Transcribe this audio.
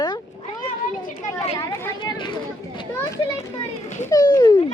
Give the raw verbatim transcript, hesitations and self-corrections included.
Torch light மாதிரி இருக்கு.